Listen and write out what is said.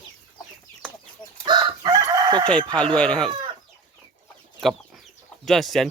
โชคชัยพารวยนะครับ กับ ยอดแสน